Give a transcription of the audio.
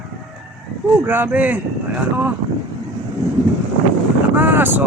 Oh, grabe. Ayan oh. Lakas oh.